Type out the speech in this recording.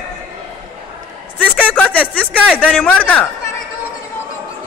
Стискай, Костя, стискай, да не мърда!